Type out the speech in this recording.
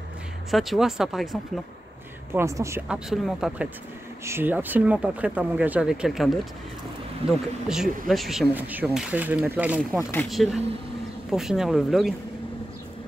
Ça, tu vois, ça par exemple, non. Pour l'instant, je suis absolument pas prête. Je suis absolument pas prête à m'engager avec quelqu'un d'autre. Donc là, je suis chez moi. Je suis rentrée. Je vais me mettre là dans le coin tranquille pour finir le vlog.